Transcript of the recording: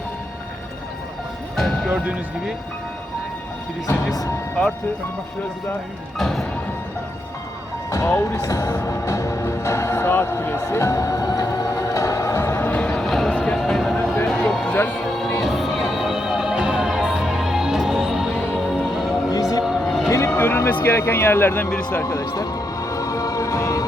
Evet, gördüğünüz gibi kilisemiz artı şurası da Aulis Saat Kulesi. Burası kent meydanı ve çok güzel. Gezip gelip görülmesi gereken yerlerden birisi arkadaşlar.